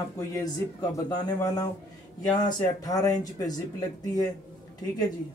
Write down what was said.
आपको ये ज़िप का बताने वाला हूँ। यहाँ से 18 इंच पे ज़िप लगती है, ठीक है जी।